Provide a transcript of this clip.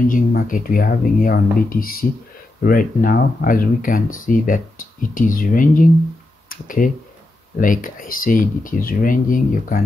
Ranging market we are having here on BTC right now, as we can see that it is ranging. Okay, like I said, it is ranging. You can